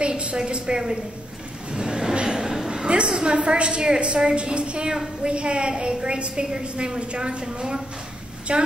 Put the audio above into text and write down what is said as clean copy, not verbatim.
Speech, so just bear with me. This was my first year at Surge Youth Camp. We had a great speaker. His name was Jonathan Moore.